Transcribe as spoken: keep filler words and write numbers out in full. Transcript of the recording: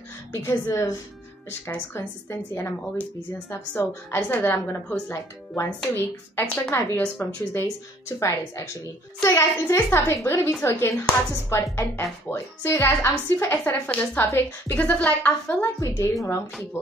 Because of guys, consistency, and I'm always busy and stuff. So I decided that I'm gonna post like once a week. Expect my videos from Tuesdays to Fridays actually. So guys, in today's topic, we're gonna be talking how to spot an F-boy. So you guys, I'm super excited for this topic because of like, I feel like we're dating wrong people.